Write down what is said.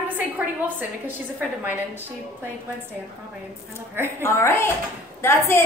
I'm gonna say Courtney Wolfson because she's a friend of mine and she played Wednesday on Broadway and I love her. All right, that's it.